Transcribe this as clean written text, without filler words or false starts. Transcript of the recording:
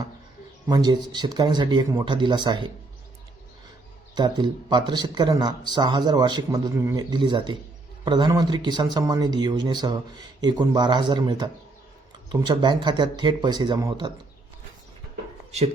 म्हणजेच शेतकऱ्यांसाठी एक मोठा दिलासा आहे. त्यातील पात्र शेतकऱ्यांना 6,000 वार्षिक मदत दिली जाते. प्रधानमंत्री किसान सन्मान निधी योजनेसह एकूण 12,000 मिळतात. तुमच्या बँक खात्यात थेट पैसे जमा होतात.